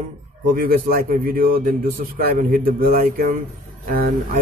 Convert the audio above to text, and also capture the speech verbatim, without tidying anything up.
Hope you guys like my video. Then do subscribe and hit the bell icon. And I